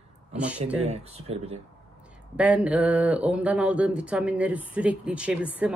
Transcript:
Ama İşte. Kendi süper biri. Ben ondan aldığım vitaminleri sürekli içebilsem.